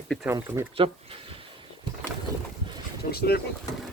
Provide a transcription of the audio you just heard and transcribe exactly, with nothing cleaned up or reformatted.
Bir tanıtım yapacağım. Çalıştırayım mı?